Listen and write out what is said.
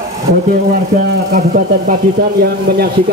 Untuk warga Kabupaten Pacitan yang menyaksikan.